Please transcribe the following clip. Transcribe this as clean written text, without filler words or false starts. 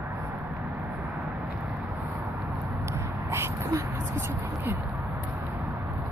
Hey, come on, let's go see your pumpkin.